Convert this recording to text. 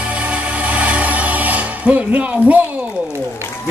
Bravo!